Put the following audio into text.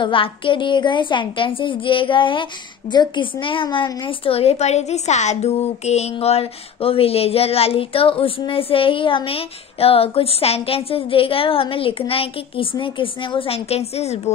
वाक्य दिए गए, सेंटेंसेस दिए गए हैं, जो किसने हमने स्टोरी पढ़ी थी साधु, किंग और वो विलेजर वाली, तो उसमें से ही हमें कुछ सेंटेंसेस दिए गए और हमें लिखना है कि किसने किसने वो सेंटेंसेस।